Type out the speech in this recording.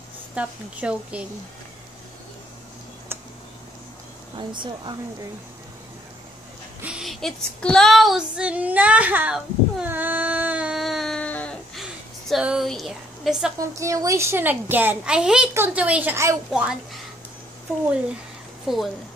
Stop joking. I'm so angry. It's close enough. So yeah, there's a continuation again. I hate continuation. I want full, full.